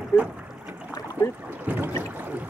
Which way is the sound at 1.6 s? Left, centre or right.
Right.